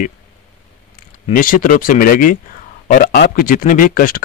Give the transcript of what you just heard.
निश्चित रूप से मिलेगी और आपकी जितने भी कष्ट।